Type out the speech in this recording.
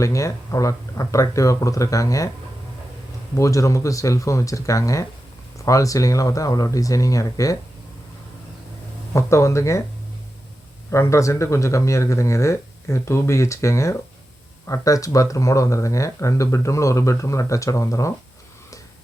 இல்லைங்க, அவ்வளோ அட்ராக்டிவாக கொடுத்துருக்காங்க. பூஜை ரூமுக்கு செல்ஃபும் வச்சுருக்காங்க. ஃபால் சீலிங்கெல்லாம் பார்த்தா அவ்வளோ டிசைனிங்காக இருக்குது. மொத்தம் வந்துங்க 2.5 சென்ட்டு கொஞ்சம் கம்மியாக இருக்குதுங்க. இது 2 பிஹெச்கேங்க. அட்டாச் பாத்ரூமோடு வந்துடுதுங்க. ரெண்டு பெட்ரூமில் ஒரு பெட்ரூமில் அட்டாச்சோடு வந்துடும்.